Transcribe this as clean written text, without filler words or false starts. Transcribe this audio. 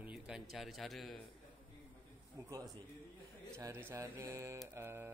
Menunjukkan cara-cara muka sih. Cara-cara.